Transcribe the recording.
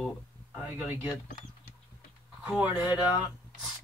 I gotta get Cornhead out.